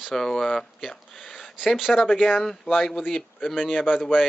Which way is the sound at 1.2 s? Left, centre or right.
Centre.